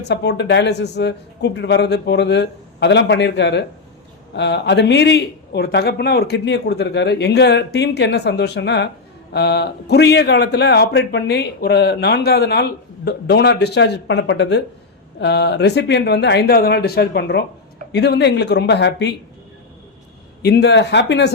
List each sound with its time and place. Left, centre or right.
0.0 s speech: left
20.4 s speech: left